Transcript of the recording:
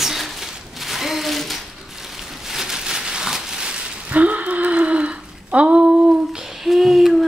Oh, Kayla.